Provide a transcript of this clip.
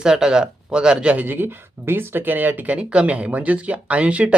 पगार जे आहे जे की 20% या ठिकाणी कमी आहे, म्हणजेच की 80.